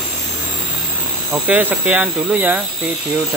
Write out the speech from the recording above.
Oke, sekian dulu ya video.